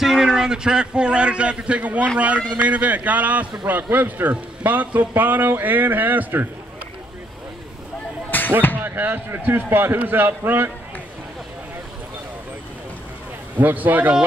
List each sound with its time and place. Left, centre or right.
0.0 s a man's voice: centre; by 6.4 s right
8.3 s music: left
8.8 s a man's voice: right
13.6 s a man's voice: right